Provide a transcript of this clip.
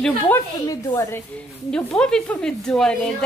Любовь, помидоры. Любовь и помидоры.